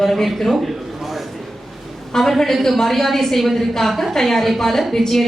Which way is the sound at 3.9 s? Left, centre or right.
Centre.